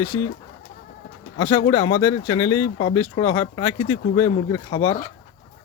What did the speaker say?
বেশি আশা করি আমাদের চ্যানেলেই পাবলিশ করা হয় প্রাকৃতিক উপায়ে মুরগির খাবার।